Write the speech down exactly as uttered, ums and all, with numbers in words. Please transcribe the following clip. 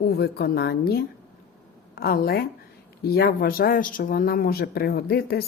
У виконанні, але я вважаю, що вона може пригодитись.